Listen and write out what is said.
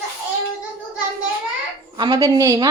আমাদের নেই মা।